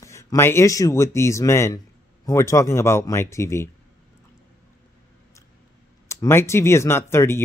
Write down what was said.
My issue with these men who are talking about Mike TV. Mike TV is not 30